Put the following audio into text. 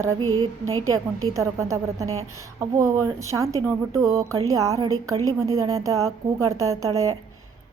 Ravi nighty ಹಾಕೊಂಡು tea ತರೋಕಂತ ಬರ್ತಾನೆ. ಅವು ಶಾಂತಿ ನೋಡ್ಬಿಟ್ಟು ಕಳ್ಳಿ ಆರಡಿ ಕಳ್ಳಿ ಬಂದಿದ್ದಾಳೆ ಅಂತ ಕೂಗಾಡ್ತಾ ಇರ್ತಾಳೆ.